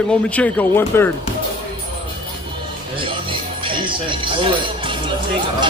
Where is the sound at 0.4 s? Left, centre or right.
Centre.